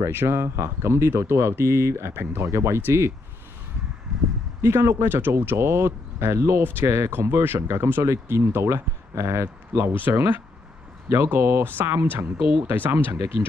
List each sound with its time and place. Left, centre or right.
0.1 s speech: right
4.1 s a sound: centre
4.6 s speech: right
10.0 s speech: right